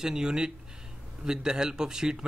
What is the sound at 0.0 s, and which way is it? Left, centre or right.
Speech, centre.